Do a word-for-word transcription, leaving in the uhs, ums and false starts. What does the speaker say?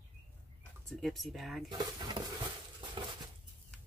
It's an Ipsy bag.